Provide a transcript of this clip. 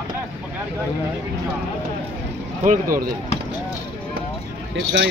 کھول کے تور دے۔ اک گاں۔